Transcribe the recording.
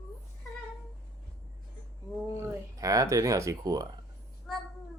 โอ้ย หาแต่แนวสิคั่ว